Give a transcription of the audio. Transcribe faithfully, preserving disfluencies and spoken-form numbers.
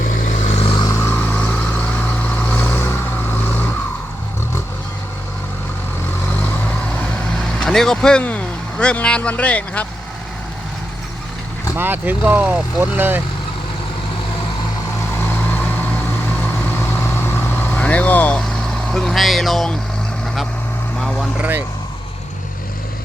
อันนี้ก็เพิ่งเริ่มงานวันแรกนะครับ มาถึงก็ฝนเลย อันนี้ก็เพิ่งให้ลองนะครับ มาวันแรก